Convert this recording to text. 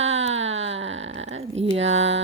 이야.